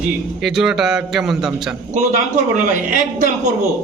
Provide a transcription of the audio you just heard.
জি। এই জোড়াটা কেমন দাম চান? কোনো দাম করবো না ভাই, একদম পড়বো।